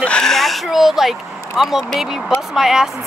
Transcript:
Natural, like, I'm gonna maybe bust my ass and